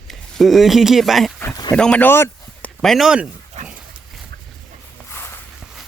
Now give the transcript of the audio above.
อือขี้ขี้ไปไม่ต้องมาโดด ไปโน่น